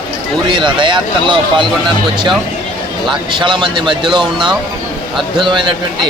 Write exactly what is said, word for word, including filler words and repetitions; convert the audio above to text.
పూరి రథయాత్రలో పాల్గొనడానికి వచ్చాం. లక్షల మంది మధ్యలో ఉన్నాం. అద్భుతమైనటువంటి.